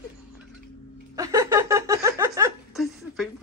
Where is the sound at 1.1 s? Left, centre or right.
Centre.